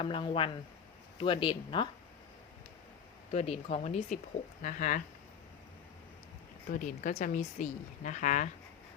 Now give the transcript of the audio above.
ำลังวันตัวเด่นเนาะ ตัวเด่นของวันที่ 16 นะคะ ตัวเด่นก็จะมี 4 นะคะ